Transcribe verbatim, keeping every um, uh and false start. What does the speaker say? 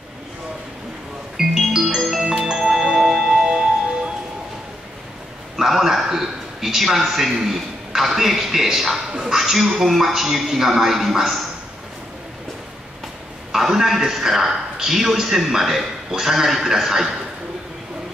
まもなくいちばん線に各駅停車府中本町行きが参ります。危ないですから黄色い線までお下がりください。